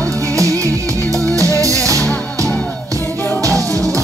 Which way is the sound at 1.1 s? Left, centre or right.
Right.